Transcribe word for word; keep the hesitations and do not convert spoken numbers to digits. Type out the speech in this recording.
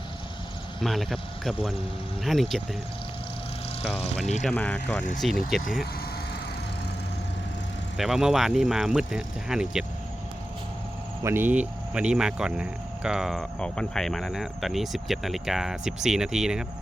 มาแล้วครับขบวน ห้าหนึ่งเจ็ด นะฮะ ก็วันนี้ก็มาก่อน สี่หนึ่งเจ็ด นะฮะ แต่ว่าเมื่อวานนี้มามืดนะฮะจะ ห้าหนึ่งเจ็ด วันนี้วันนี้มาก่อนนะฮะก็ออกบ้านไผ่มาแล้วนะ ตอนนี้ สิบเจ็ดนาฬิกาสิบสี่นาทีนะครับ